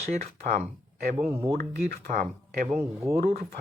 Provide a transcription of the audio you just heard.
Farm এবং মুরগির farm এবং গরুর।